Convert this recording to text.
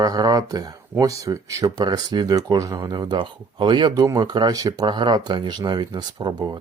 Програти – ось що переслідує кожного невдаху. Але я думаю, краще програти, аніж навіть не спробувати.